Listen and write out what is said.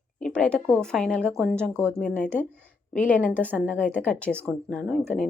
ఇప్పుడైతే ఫైనల్గా కొంచెం కొత్తిమీరని అయితే వీలైనంత సన్నగా అయితే కట్ చేసుకుంటున్నాను. ఇంకా నేను.